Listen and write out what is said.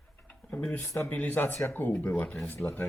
Żeby stabilizacja kół była, to jest dlatego.